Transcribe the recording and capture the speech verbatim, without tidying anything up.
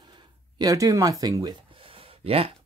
you know, doing my thing with. Yeah.